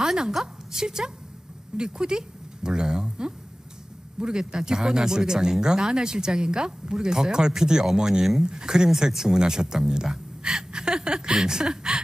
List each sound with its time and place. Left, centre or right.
0.0 s a sound: centre
0.8 s speech: centre
10.4 s gasp: centre